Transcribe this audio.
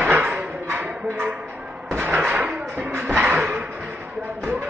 This is a definite. We are being told that